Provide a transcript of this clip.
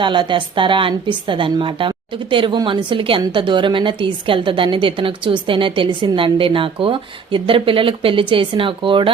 అలా తెస్తారా అనిపిస్తుంది అనమాట. బతుకు తెరువు మనుషులకి ఎంత దూరమైనా తీసుకెళ్తుంది అనేది ఇతనికి చూస్తేనే తెలిసిందండి నాకు. ఇద్దరు పిల్లలకు పెళ్లి చేసినా కూడా.